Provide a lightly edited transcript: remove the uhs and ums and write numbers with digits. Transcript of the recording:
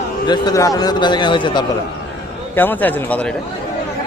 বৃহস্পতিবার হাট অনুযায়ী বেচা কেনা হয়েছে। তারপরে কেমন চাইছেন বাজার এটা?